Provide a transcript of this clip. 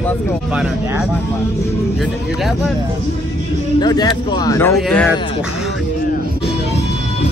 Let's go. Find our dad? Your dad left? No dad squad. No dad squad. Yeah.